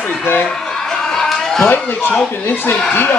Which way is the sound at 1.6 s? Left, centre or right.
Left.